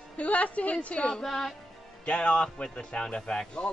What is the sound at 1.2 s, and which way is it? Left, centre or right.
Speech, centre.